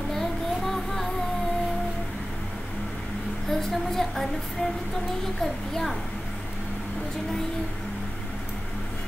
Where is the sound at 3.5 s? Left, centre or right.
Centre.